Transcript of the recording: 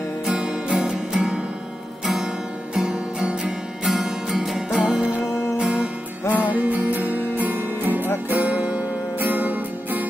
Matahari akan.